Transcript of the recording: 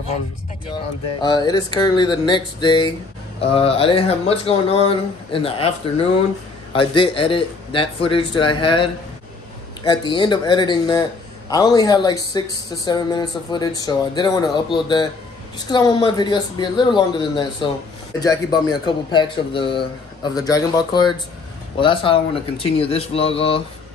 On deck. It is currently the next day. I didn't have much going on in the afternoon. I did edit that footage that I had. At the end of editing that, I only had like 6 to 7 minutes of footage, so I didn't want to upload that just because I want my videos to be a little longer than that. So Jackie bought me a couple packs of the Dragon Ball cards. Well, that's how I want to continue this vlog off.